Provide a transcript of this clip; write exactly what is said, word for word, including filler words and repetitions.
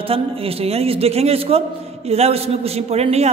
यानी देखेंगे इसको, ज़्यादा इसमें कुछ इंपॉर्टेंट नहीं है।